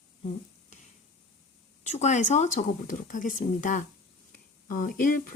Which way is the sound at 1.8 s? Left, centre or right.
Left.